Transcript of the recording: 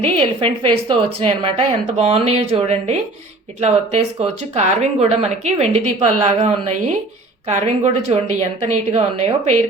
Elephant ఫేస్తో వచ్చినాయి అనమాట. ఎంత బాగున్నాయో చూడండి. ఇట్లా ఒత్తేసుకోవచ్చు. కార్వింగ్ కూడా మనకి వెండి దీపాల్లాగా ఉన్నాయి. కార్వింగ్ కూడా చూడండి ఎంత నీట్గా ఉన్నాయో. పెయిర్.